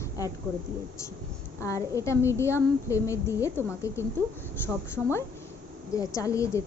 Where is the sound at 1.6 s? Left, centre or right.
Centre.